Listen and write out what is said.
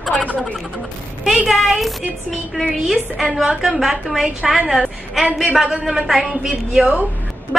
Hey guys! It's me, Klarisse, and welcome back to my channel. And may bago naman tayong video.